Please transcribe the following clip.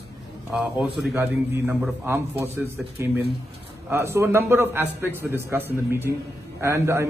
Also regarding the number of armed forces that came in. So a number of aspects were discussed in the meeting, and I